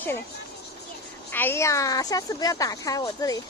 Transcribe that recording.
谢你。哎呀，下次不要打开我这里。